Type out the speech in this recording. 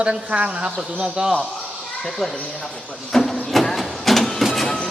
ด้านข้างนะครับ เปิดตู้นอกก็ใช้เปิดอย่างนี้นะครับผมเปิดอย่างนี้นะ